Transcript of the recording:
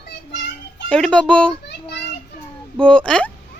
എവിടെ ബോബോ? ബോ ഏ?